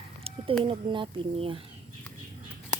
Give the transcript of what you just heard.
Ito hinog na pinya.